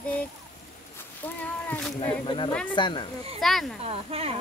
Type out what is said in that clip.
La hermana Roxana. Roxana. Ajá.